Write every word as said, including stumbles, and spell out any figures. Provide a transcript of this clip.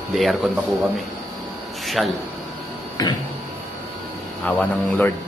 Hindi aircon pa po kami. Social. Awa ng Lord.